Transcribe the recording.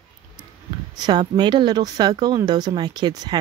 So I've made a little circle, and those are my kids'